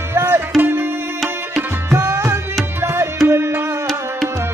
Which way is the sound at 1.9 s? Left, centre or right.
Right.